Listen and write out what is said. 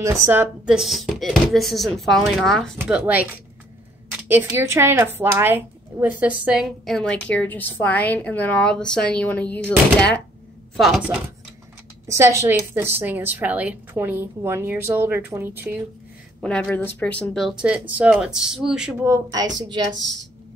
This up, this isn't falling off, but like if you're trying to fly with this thing and like you're just flying and then all of a sudden you want to use it like that, falls off. Especially if this thing is probably 21 years old or 22, whenever this person built it. So it's swooshable. I suggest